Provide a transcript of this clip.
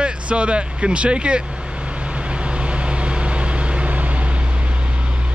So that can shake it.